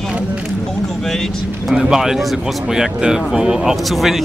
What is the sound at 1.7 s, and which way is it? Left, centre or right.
Speech, centre.